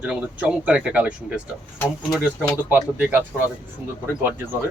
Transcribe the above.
এর মধ্যে চমৎকার একটা কালেকশন ড্রেসটা, সম্পূর্ণ ড্রেসটার মধ্যে পাথর দিয়ে কাজ করা আছে খুব সুন্দর করে গর্জিয়াস ভাবে।